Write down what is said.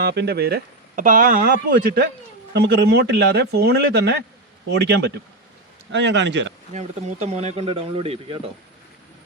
ആപ്പിന്റെ പേര്. അപ്പോൾ ആ ആപ്പ് വെച്ചിട്ട് നമുക്ക് റിമോട്ട് ഇല്ലാതെ ഫോണിൽ തന്നെ ഓടിക്കാൻ പറ്റും. അത് ഞാൻ കാണിച്ചു തരാം. ഞാൻ ഇവിടുത്തെ മൂത്ത മോനെ കൊണ്ട് ഡൗൺലോഡ് ചെയ്യിപ്പിക്കാം കേട്ടോ.